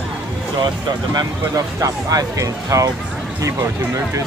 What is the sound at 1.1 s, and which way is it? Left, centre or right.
Speech, right.